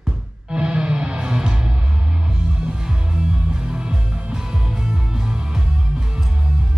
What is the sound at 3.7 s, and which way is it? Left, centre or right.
Music, right.